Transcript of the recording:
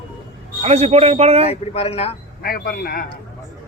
அண்ணாச்சி போடுங்க பாருங்க. இப்படி பாருங்கண்ணா. நாங்க பாருங்கண்ணா.